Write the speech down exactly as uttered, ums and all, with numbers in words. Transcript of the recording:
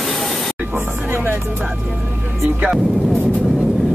四点半走啥子？ In caso.